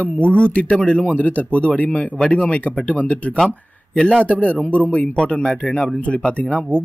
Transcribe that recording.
முழு திட்டமிடலும் வந்துட்டு தற்போது வடிவமைக்கப்பட்டு வந்துட்டு இருக்காம். எல்லாத்த விட ரொம்ப ரொம்ப இம்பார்ட்டன்ட் மேட்ரு என்ன அப்படின்னு சொல்லி பார்த்தீங்கன்னா,